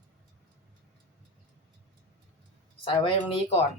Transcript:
ใส่ไว้ตรงนี้ก่อน